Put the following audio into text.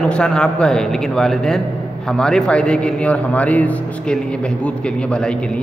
नुकसान आपका है, लेकिन वालिदैन हमारे फ़ायदे के लिए और हमारी उसके लिए बहबूद के लिए, भलाई के लिए।